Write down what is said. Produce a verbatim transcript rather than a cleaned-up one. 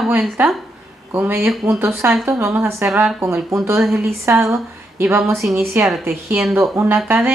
Vuelta con medios puntos altos, vamos a cerrar con el punto deslizado y vamos a iniciar tejiendo una cadena.